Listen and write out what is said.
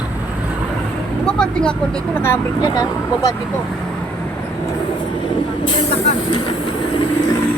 Umapanting ako dito, naka-handbrake yan ha. Baba dito. Ang lakas.